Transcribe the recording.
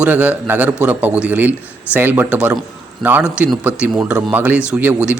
ஊரக நகர்ப்புற பகுதிகளில் செயல்பட்டு வரும் 433 மகளிர் சுய உதவி.